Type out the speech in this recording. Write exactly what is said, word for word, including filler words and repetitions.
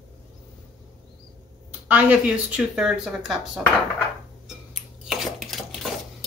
I have used two-thirds of a cup so far.